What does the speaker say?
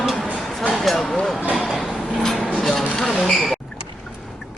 선지하고. 야, 사람 오는 거 봐.